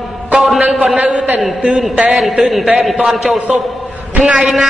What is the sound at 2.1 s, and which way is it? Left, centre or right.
A woman's voice, centre.